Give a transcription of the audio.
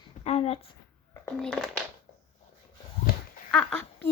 Evet. İnelim. Aa.